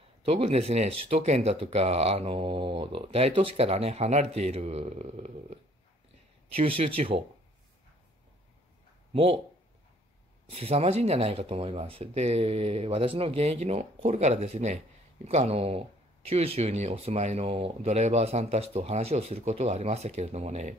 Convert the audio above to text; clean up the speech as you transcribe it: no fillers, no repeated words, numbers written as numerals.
特にですね、首都圏だとか、大都市からね、離れている九州地方も凄まじいんじゃないかと思います。で、私の現役の頃からですね、よく九州にお住まいのドライバーさんたちと話をすることがありましたけれどもね、